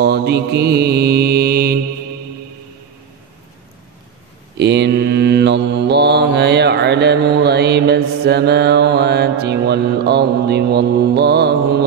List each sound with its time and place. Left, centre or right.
0.0 s mantra: right
4.6 s mantra: right